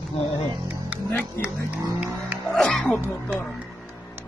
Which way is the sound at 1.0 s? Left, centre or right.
Left.